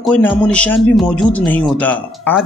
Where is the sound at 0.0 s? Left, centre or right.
Centre.